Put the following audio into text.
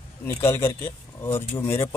निकाल करके। और जो मेरे।